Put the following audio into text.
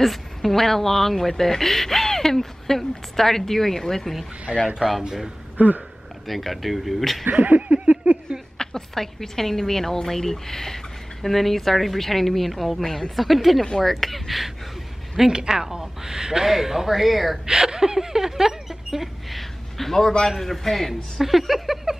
Just went along with it and started doing it with me. I got a problem, dude. I think I do, dude. I was like pretending to be an old lady, and then he started pretending to be an old man, so it didn't work like at all. Babe, over here. I'm over by the Depends.